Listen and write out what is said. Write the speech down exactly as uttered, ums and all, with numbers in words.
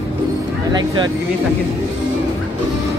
My legs hurt, give me a second.